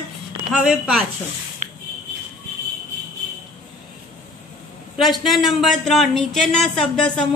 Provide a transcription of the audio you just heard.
હવે પાછળ પ્રશ્ન નંબર 3, નીચેના શબ્દ સમૂહ.